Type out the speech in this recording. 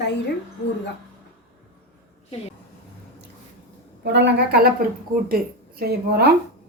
தயிர், ஊறுகாய். புடலங்காய் கடலப்பருப்பு கூட்டு செய்ய போகிறோம்.